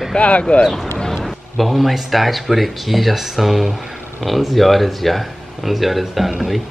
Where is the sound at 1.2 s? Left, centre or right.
Centre.